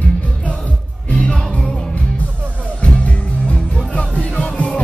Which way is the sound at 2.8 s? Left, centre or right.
Left.